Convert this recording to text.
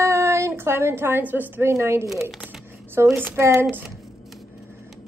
Clementines was $3.98. So we spent